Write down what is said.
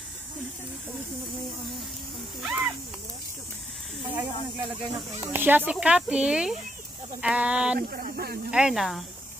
Ay, ayoko naglalagay ng Siya si Cathy and Erna.